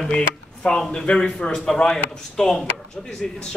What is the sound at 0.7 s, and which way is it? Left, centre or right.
A man's voice, centre.